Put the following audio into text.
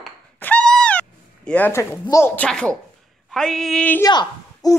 Come on! Yeah, take a Volt Tackle. Hiya!